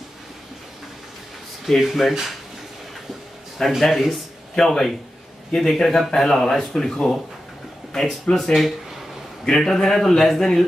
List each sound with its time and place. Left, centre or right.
1.8 s speech: centre
3.5 s speech: centre